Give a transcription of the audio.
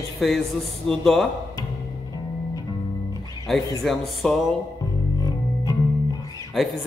Gente fez o Dó, aí fizemos Sol, aí fizemos.